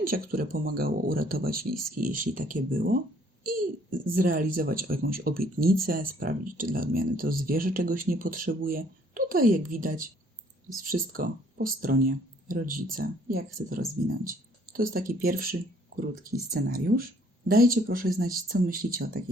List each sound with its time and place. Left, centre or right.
0.0 s speech: right
4.1 s speech: right